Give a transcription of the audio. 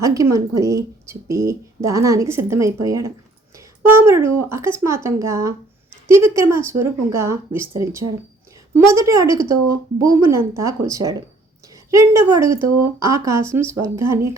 భాగ్యం అనుకుని చెప్పి దానానికి సిద్ధమైపోయాడు. వామనుడు అకస్మాత్తుగా త్రివిక్రమ స్వరూపంగా విస్తరించాడు. మొదటి అడుగుతో భూమినంతా కొలిచాడు. రెండవ అడుగుతో ఆకాశం స్వర్గాన్ని.